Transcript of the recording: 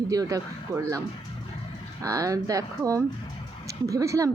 ভিডিওটা করলাম। আর দেখো, ভেবেছিলাম।